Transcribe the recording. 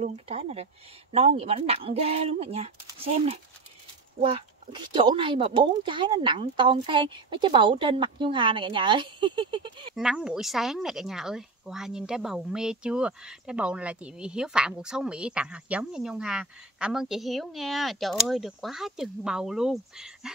Luôn cái trái này rồi non vậy mà nó nặng ghê luôn cả nhà. Xem này. Wow, cái chỗ này mà bốn trái nó nặng toàn sen mấy trái bầu trên mặt Nhung Hà này cả nhà ơi. Nắng buổi sáng này cả nhà ơi. Wow, nhìn trái bầu mê chưa? Trái bầu này là chị Hiếu Phạm Cuộc Sống Mỹ tặng hạt giống cho Nhung Hà. Cảm ơn chị Hiếu nha. Trời ơi, được quá chừng bầu luôn.